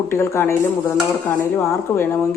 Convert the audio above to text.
കുട്ടികൾക്കാണേലും മുതിർന്നവർക്കാണേലും ആർക്ക് വേണമെങ്കിലും.